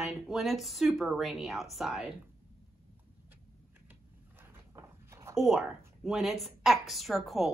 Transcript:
When it's super rainy outside. Or when it's extra cold.